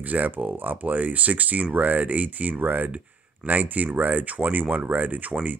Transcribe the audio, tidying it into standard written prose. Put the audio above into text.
Example, I'll play 16 red, 18 red, 19 red, 21 red, and 22.